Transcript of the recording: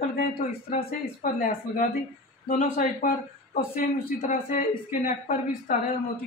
गए तो इस तरह से इस पर लैस लगा दी दोनों साइड पर, और सेम उसी तरह से इसके नेक पर भी सितारे और मोती।